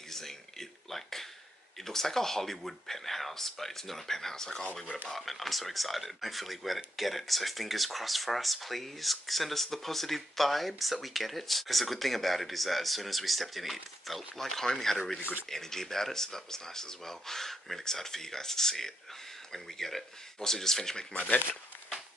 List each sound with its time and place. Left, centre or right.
0.1 s a sound: centre
1.9 s speech: centre
5.1 s speech: centre
21.1 s speech: left